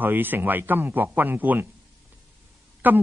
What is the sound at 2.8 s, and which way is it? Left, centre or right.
Speech, right.